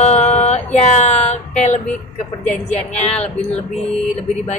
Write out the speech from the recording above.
Ya kayak lebih ke perjanjiannya, lebih dibaca.